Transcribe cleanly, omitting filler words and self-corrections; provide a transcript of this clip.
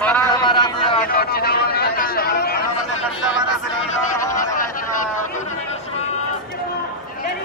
立ち止まらずに移動の方お願いします。